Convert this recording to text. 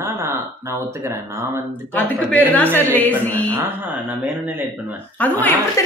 நான் ஒத்துக்கிறேன். நான் வந்துட்டு அதுக்கு பேரு தான் சார் lazy. ஆஹா, நான் வேணும்னே லேட் பண்ணுவேன். அதுவும் எப்படி?